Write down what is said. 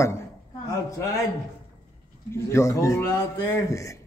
Outside? Is it cold out there?